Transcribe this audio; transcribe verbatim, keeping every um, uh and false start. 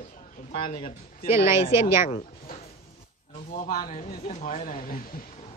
ผมพานนี่ก็ เส้นไรเส้นยั่ง หลวงพ่อพานนี่มีเส้นถอยอะไรเลย